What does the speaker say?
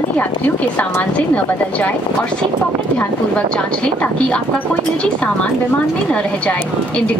यात्रियों के सामान से न बदल जाए और सीट पॉकेट ध्यानपूर्वक जांच लें ताकि आपका कोई निजी सामान विमान में न रह जाए। इंडिगो।